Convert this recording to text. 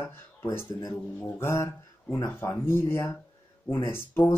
Puedes tener un hogar, una familia, una esposa.